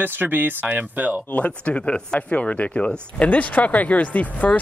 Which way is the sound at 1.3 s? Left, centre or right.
Left.